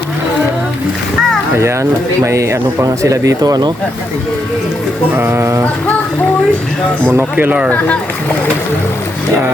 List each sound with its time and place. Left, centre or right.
1.5 s speech: right
5.1 s speech: right
7.0 s speech: right
7.7 s speech: centre